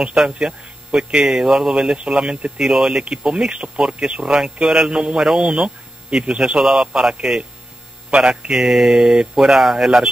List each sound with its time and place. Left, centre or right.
0.0 s speech: right
2.6 s speech: centre
9.4 s speech: centre